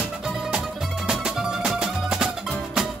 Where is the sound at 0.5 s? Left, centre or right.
Centre.